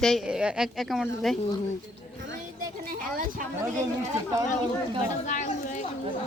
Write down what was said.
এক কামড় দেয়। আমি এখানে হেলা সামনে।